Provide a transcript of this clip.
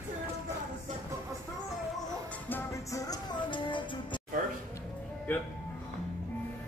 First? Yep.